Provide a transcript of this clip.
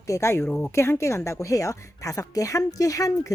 개가 이렇게 함께 간다고 해요. 5개 함께 한.